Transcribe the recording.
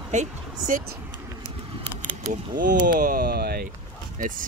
Hey, sit. Good boy. Let's